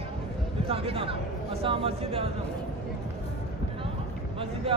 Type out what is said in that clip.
کتھاں کتھاں؟ اساں مسجد اعظم۔ مسجد۔